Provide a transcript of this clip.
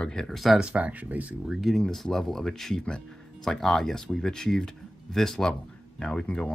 Hit, or satisfaction, basically. We're getting this level of achievement. It's like, ah, yes, we've achieved this level. Now we can go